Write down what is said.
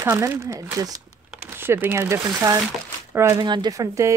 coming, just shipping at a different time, arriving on different days.